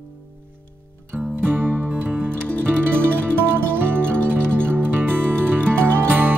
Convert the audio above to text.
(no speech)